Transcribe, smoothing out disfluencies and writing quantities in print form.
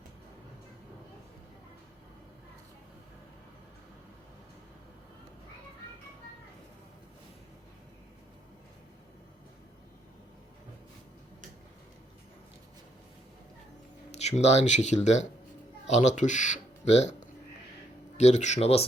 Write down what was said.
Şimdi aynı şekilde ana tuş ve geri tuşuna basın.